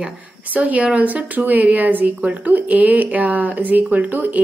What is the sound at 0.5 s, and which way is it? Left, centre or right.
Speech, right.